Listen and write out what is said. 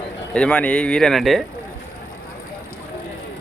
యజమాని వీరేనండి.